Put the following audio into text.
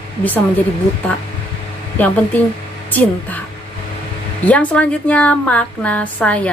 bisa menjadi buta. Yang penting cinta. Yang selanjutnya, makna sayang.